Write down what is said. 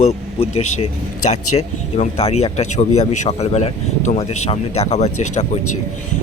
উদ্দেশ্যে যাচ্ছে এবং তারই একটা ছবি আমি সকালবেলার তোমাদের সামনে দেখাবার চেষ্টা করছি।